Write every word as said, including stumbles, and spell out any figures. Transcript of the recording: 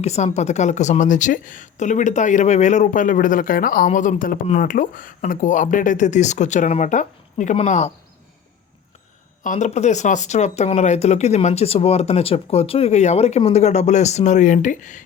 కిసాన్ పథకాలకు సంబంధించి తొలి విడత ఇరవై వేల రూపాయల విడుదలకైనా ఆమోదం తెలపనున్నట్లు మనకు అప్డేట్ అయితే తీసుకొచ్చారనమాట. ఇక మన ఆంధ్రప్రదేశ్ రాష్ట్ర వ్యాప్తంగా ఉన్న రైతులకు ఇది మంచి శుభవార్తనే చెప్పుకోవచ్చు. ఇక ఎవరికి ముందుగా డబ్బులు వేస్తున్నారు ఏంటి?